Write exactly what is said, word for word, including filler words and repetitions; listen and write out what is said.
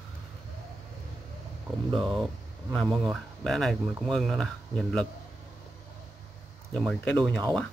Cũng được nè mọi người, bé này mình cũng ưng nữa nè, nhìn lực. Nhưng mà cái đuôi nhỏ quá.